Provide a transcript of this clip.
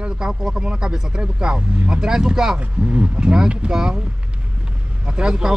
Atrás do carro, coloca a mão na cabeça. Atrás do carro. Atrás do carro. Atrás do carro. Atrás do carro.